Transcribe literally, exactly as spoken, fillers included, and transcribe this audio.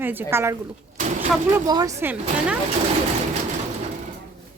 এই যে কালারগুলো সবগুলো বহর সেম, তাই না?